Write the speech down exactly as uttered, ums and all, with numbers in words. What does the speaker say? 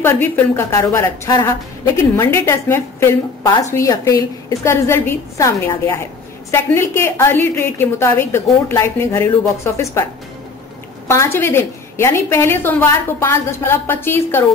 पर भी फिल्म का कारोबार अच्छा रहा, लेकिन मंडे टेस्ट में फिल्म पास हुई या फेल, इसका रिजल्ट भी सामने आ गया है। सैक्निल्क के अर्ली ट्रेड के मुताबिक the goat life ने घरेलू बॉक्स ऑफिस पर पांचवें दिन यानी पहले सोमवार को पांच दशमलव पच्चीस करोड़।